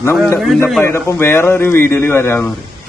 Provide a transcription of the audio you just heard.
എന്നാ ഉണ്ടപ്പായുടെ ഒപ്പം വേറെ ഒരു വീഡിയോയില് വരാന്ന് പറയും.